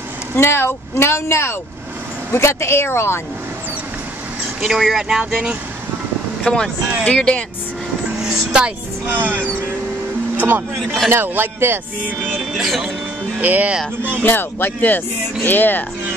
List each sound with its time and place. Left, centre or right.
0.4 s speech: left
4.6 s speech: centre
6.4 s speech: centre
8.2 s speech: centre
9.0 s a man's voice: right
10.8 s speech: centre
11.1 s a man's voice: right
12.4 s speech: centre
13.4 s speech: right
14.2 s speech: left